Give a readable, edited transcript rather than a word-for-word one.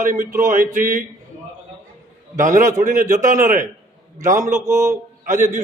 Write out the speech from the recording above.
મિત્રો અહીંથી ધાંધ્રા છોડીને જતા ન રહે. ગ્રામ લોકો આજે દિવસે.